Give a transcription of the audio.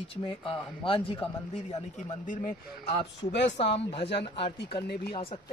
बीच में हनुमान जी का मंदिर, यानी कि मंदिर में आप सुबह शाम भजन आरती करने भी आ सकते।